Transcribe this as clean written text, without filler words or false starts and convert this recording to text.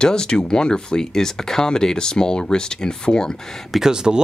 Does do wonderfully is accommodate a smaller wrist in form, because the